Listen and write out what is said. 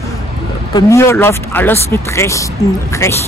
Bei mir läuft alles mit rechten.